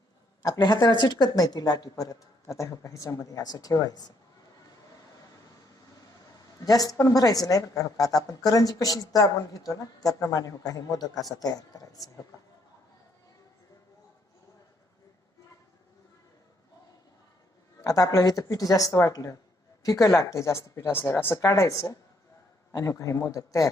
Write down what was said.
आपल्या हाताला चिटकत नाही ती लाटी परत. आता हो का ह्याच्यामध्ये असं ठेवायचं, जास्त पण भरायचं नाही बरं का. हो का, आता आपण करंजी कशी दाबून घेतो ना त्याप्रमाणे हो का हे मोदक असा तयार करायचा. हो का, आता आपल्याला इथं पीठ जास्त वाटलं, फिकं लागतंय जास्त पीठ असल्यावर, असं काढायचं आणि हो का हे मोदक तयार.